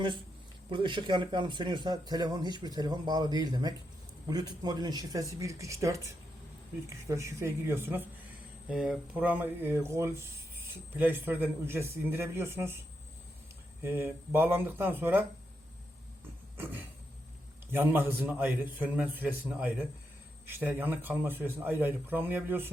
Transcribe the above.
Burada ışık yanıp yanıp sönüyorsa telefon, hiçbir telefon bağlı değil demek. Bluetooth modülün şifresi 1234. 1234 şifreye giriyorsunuz. Programı Google Play Store'dan ücretsiz indirebiliyorsunuz. Bağlandıktan sonra yanma hızını ayrı, sönme süresini ayrı, işte yanık kalma süresini ayrı ayrı programlayabiliyorsunuz.